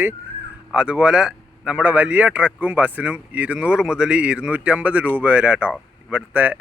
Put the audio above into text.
അതുപോലെ നമ്മുടെ വലിയ ട്രക്കും ബസ്സിനും 200 മുതൽ 250 രൂപ വരെ കേട്ടോ ഇവിടുത്തെ.